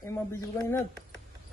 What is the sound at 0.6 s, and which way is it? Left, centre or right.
Speech, centre.